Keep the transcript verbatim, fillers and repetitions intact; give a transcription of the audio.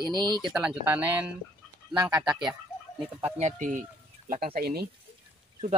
Ini kita lanjut panen nangkadak ya. Ini tempatnya di belakang saya ini. Sudah.